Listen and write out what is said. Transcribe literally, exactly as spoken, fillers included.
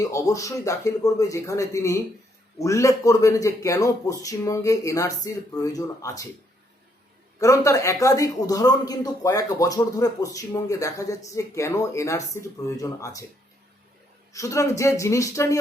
অবশ্যই দাখিল করবে, যেখানে তিনি উল্লেখ করবেন যে কেন পশ্চিমবঙ্গে এনআরসির প্রয়োজন আছে। কারণ তার একাধিক উদাহরণ কিন্তু কয়েক বছর ধরে পশ্চিমবঙ্গে দেখা যাচ্ছে যে কেন এনআরসির প্রয়োজন আছে। সুতরাং যে জিনিসটা নিয়ে